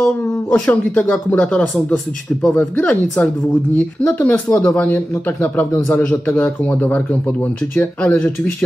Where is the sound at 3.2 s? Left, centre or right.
Left.